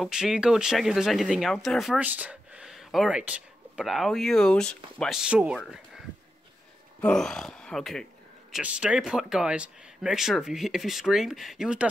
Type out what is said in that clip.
Should you go check if there's anything out there first? Alright, but I'll use my sword. Oh, okay. Just stay put, guys. Make sure if you scream, use the